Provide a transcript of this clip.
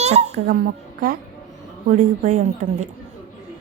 చక్కగా ముక్క ఉడికిపోయి ఉంటుంది.